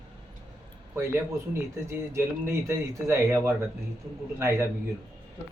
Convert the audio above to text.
पहिल्यापासून इथं जे जन्म नाही, इथंच आहे ह्या वार्डात, इथून कुठं नाही आम्ही गेलो.